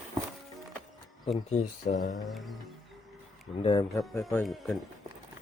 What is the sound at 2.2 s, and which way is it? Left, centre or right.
Speech, centre.